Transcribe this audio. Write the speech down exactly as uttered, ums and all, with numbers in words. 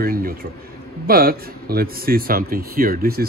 In neutral. But let's see something here. This is